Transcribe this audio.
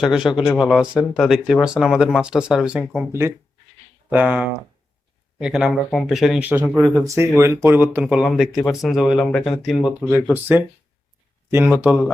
আশা করি সকলে ভালো আছেন। তা দেখতে পাচ্ছেন আমাদের master servicing complete. তা এখানে আমরা কম্প্রেসার ইনস্টলেশন করে ফেলছি, ওয়েল পরিবর্তন করলাম। দেখতে পাচ্ছেন যে ওয়েল আমরা এখানে 3 বোতল বের করছি, 3 বোতল।